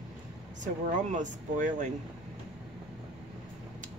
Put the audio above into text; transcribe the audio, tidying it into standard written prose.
So we're almost boiling.